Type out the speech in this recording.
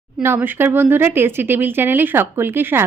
নমস্কার বন্ধুরা, tasty table চ্যানেলে সকলকে স্বাগত।